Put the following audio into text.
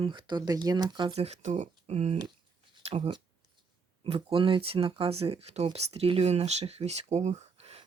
Хто дає накази, хто виконує ці накази, хто обстрілює наших військових.